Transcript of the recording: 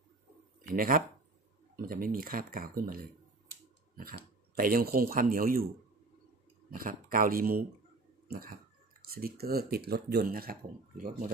เห็นไหมครับ มันจะไม่มีคราบกาวขึ้นมาเลย นะครับ แต่ยังคงความเหนียวอยู่ นะครับ กาวรีมูฟ นะครับสติกเกอร์ติดรถยนต์นะครับผมหรือรถมอเตอร์